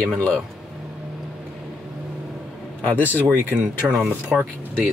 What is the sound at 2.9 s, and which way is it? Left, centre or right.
Speech, left.